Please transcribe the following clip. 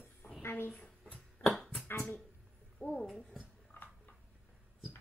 I mean, ooh.